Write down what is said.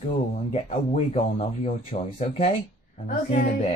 School and get a wig on of your choice, okay? And I'll see you in a bit.